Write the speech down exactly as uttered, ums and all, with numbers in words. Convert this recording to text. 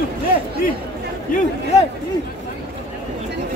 U A E.